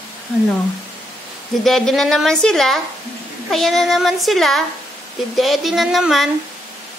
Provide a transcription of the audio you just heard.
Ano? Didede na naman sila. Ayan na naman sila. Didede na naman.